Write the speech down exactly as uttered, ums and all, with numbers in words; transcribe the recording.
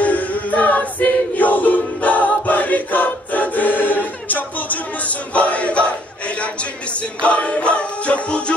Taksim yolunda barikattadır. Çapulcu musun vay vay, eylemci misin vay vay. Çapulcu.